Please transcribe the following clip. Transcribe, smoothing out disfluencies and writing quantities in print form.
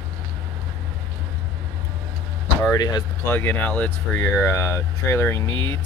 Already has the plug-in outlets for your trailering needs.